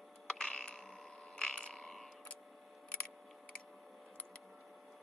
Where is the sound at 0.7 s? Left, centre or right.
Centre.